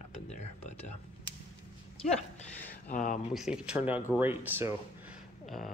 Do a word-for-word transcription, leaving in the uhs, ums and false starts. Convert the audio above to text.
Happened there, but uh, yeah, um, we think it turned out great. So. Uh,